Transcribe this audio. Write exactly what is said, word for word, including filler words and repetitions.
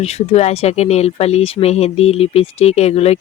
শুধু আয়শাকে nail polish, মেহেদি, lipstick এগুলো।